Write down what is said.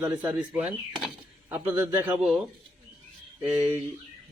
Ali service point. আপনাদের দেখাবো এই।